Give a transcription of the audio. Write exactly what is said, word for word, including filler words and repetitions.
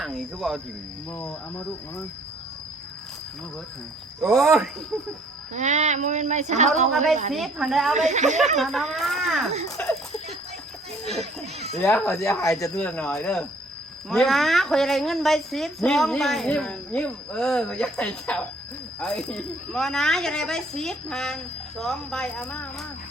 นี่คือบ่เอาถิ่ม บ่เอามาดุเอามาเอามาเบิดฮะ โอ้ย อ่าโมเมนต์ไม่ เอามาลูกเอาใบสิบหันได้เอาใบสิบหันเอามา เดี๋ยวขอจะหายจะตัวหน่อยเด้อ มานะข่อยได้เงินใบสิบยิ้ม สองใบ ยิ้มยิ้มยิ้มเออขอจะหายเจ้าไอ้ บ่นะจะได้ใบสิบหันสองใบเอามาเอามา